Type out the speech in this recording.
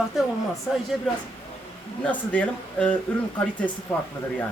Sahte olmaz. Sadece biraz nasıl diyelim ürün kalitesi farklıdır yani.